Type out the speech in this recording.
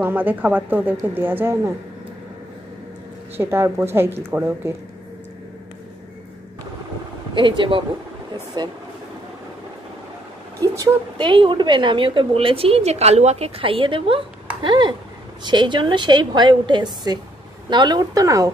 আমাদের খাবার তো ওদেরকে দেয়া যায় না, সেটা আর বোঝাই কি করে ওকে। এই যে বাবু এসছে, কিছুতেই উঠবে না। আমি ওকে বলেছি যে কালুয়াকে খাইয়ে দেব, হ্যাঁ, সেই জন্য সেই ভয়ে উঠে এসছে, না হলে উঠতো না ও।